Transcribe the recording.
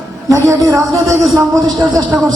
নাকি এটি রাজনৈতিক ইসলাম প্রতিষ্ঠার চেষ্টা করছে?